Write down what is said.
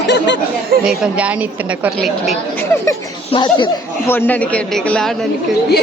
ಕೊಂಚ ಜಾಣಿ ಇತ್ತಂಡ ಕೊರ್ಲಿಕ್ಕೆ ಮತ್ತೆ ಪೊಣ್ಣನಿಕೆ ಆಣನಿಕೆ.